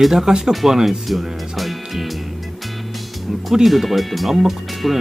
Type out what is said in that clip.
メダカしか食わないんですよね、最近。クリルとかやってもあんま食ってくれ。